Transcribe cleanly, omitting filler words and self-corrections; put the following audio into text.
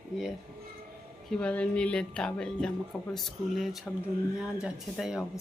ইয়ে কী বলে নীলের টাবেল, জামা কাপড়, স্কুলের সব দুনিয়া যাচ্ছে তাই অবস্থা।